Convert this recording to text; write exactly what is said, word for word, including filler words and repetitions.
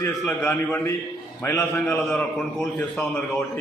కానివ్వండి, మహిళా సంఘాల ద్వారా కొనుగోలు చేస్తూ ఉన్నారు కాబట్టి.